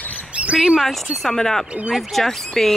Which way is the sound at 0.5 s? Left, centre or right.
Centre.